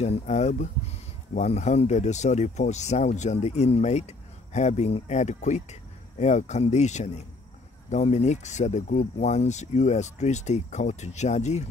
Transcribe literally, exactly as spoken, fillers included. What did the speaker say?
Of one hundred thirty-four thousand inmates having adequate air conditioning. Dominic said the Group one's U S District Court judge.